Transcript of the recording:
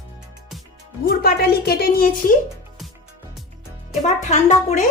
গুড় পাটালি কেটে নিয়েছি। এবার ঠান্ডা করে।